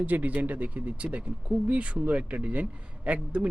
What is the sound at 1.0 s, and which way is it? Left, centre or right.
Speech, right.